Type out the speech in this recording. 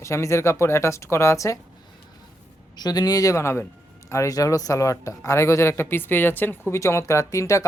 শামিজের কাপড় অ্যাটাচড করা আছে, শুধু নিয়ে যেয়ে বানাবেন। আর এটা হলো সালোয়ারটা, 2.5 গজের একটা পিস পেয়ে যাচ্ছেন, খুবই চমৎকার। আর তিনটা।